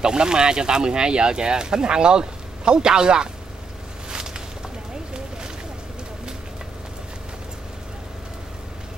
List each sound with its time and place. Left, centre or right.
0.0 s speech: centre